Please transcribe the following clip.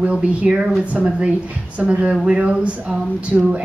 Will be here with some of the widows to.